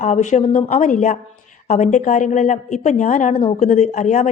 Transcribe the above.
ആവശ്യമൊന്നും അവനില്ല. അവന്റെ കാര്യങ്ങളെല്ലാം ഇപ്പം ഞാനാണ് നോക്കുന്നത്, അറിയാമല്ലോ.